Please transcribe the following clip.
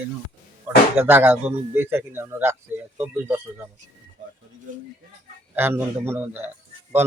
ওটা থেকে জায়গা জমি বেচা কিনে রাখছে 24 বছর যাবো, এখন পর্যন্ত মনে হয়।